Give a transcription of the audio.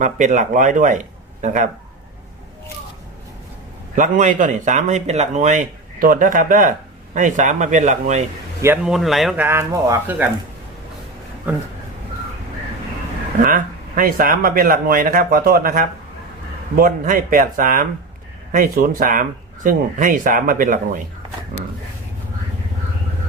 มาเป็นหลักร้อยด้วยนะครับ หลักหน่วยตัวนี้3ให้เป็นหลักหน่วยโทษนะครับเด้อให้3มาเป็นหลักหน่วย เขียนมูลไหลมันก็อ่านว่าออกคือกัน มัน ฮะให้3มาเป็นหลักหน่วยนะครับ ขอโทษนะครับ บนให้83ให้03ซึ่งให้3มาเป็นหลักหน่วย